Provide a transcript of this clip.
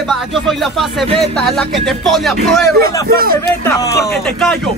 Yo soy la fase beta, la que te pone a prueba. Es la fase beta, porque te callo.